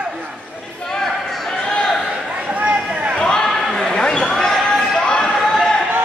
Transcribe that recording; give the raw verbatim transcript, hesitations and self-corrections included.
Yeah.